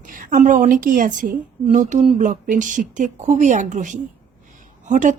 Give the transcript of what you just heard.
আমরা অনেকেই আছি নতুন ব্লক প্রিন্ট শিখতে খুবই আগ্রহী। হঠাৎ।